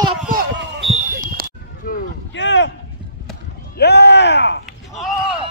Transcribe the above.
Get him! Yeah!